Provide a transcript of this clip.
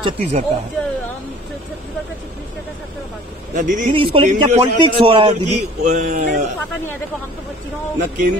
छत्तीसगढ़ का है। छत्तीसगढ़ का चीफ मिनिस्टर का साथ थोड़ा बात। दीदी, इसको लेकर क्या पॉलिटिक्स हो रहा है दीदी? मेरे को पता नहीं है, देखो हम तो चुनाव। ना।